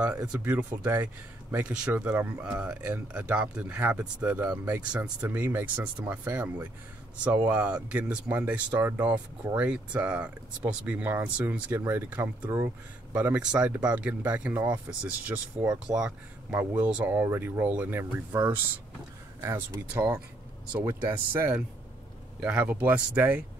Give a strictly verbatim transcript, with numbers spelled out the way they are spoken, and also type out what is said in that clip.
Uh, it's a beautiful day, making sure that I'm uh, in adopting habits that uh, make sense to me, make sense to my family. So uh, getting this Monday started off great. Uh, it's supposed to be monsoons getting ready to come through, but I'm excited about getting back in the office. It's just four o'clock. My wheels are already rolling in reverse as we talk. So with that said, y'all have a blessed day.